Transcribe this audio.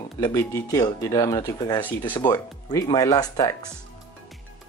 Lebih detail di dalam notifikasi tersebut. Read my last text.